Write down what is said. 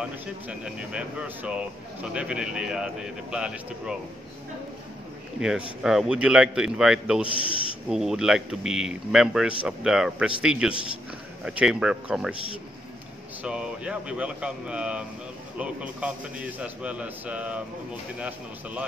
Partnerships and new members. So definitely the plan is to grow. Yes. Would you like to invite those who would like to be members of the prestigious Chamber of Commerce? So yeah, we welcome local companies as well as multinationals alike.